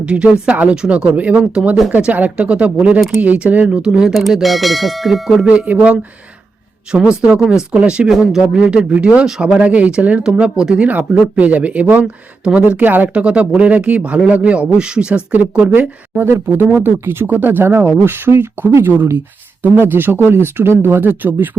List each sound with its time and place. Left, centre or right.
0.0 s speech: centre
5.5 s speech: centre
7.2 s speech: centre
8.0 s speech: centre
8.4 s speech: centre